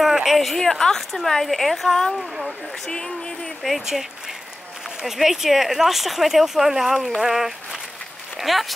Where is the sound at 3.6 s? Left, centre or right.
Centre.